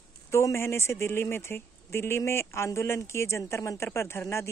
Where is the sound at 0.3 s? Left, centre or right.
Left.